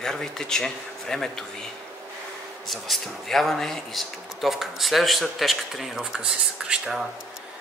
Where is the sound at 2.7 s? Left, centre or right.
Centre.